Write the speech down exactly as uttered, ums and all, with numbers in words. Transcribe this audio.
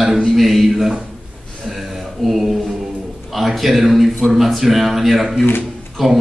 Un'email eh, o a chiedere un'informazione nella maniera più comoda.